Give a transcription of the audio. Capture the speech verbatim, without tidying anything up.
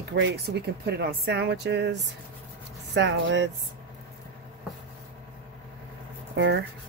Great, so we can put it on sandwiches, salads, or